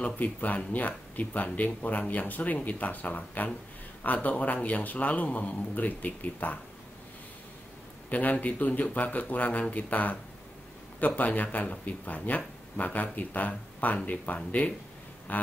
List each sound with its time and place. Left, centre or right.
0.0 s speech: left
8.1 s speech: left